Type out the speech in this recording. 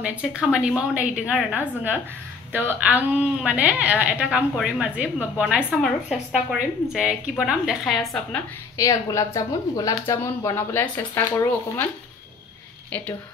मोनसे खामानि मावनो नागिरदों आरोना जोङो। তো आं মানে এটা কাম কৰিম, আজি বনাই চাম আৰু চেষ্টা কৰিম যে কি বনাম দেখাই আছোঁ আপোনাক। এয়া গোলাপ জামুন, গোলাপ জামুন বনাবলৈ চেষ্টা কৰোঁ অকণমান এইটো।